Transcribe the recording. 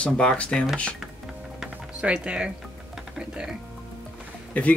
Some box damage. It's right there. Right there. If you